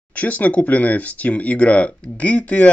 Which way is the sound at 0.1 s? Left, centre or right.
Left.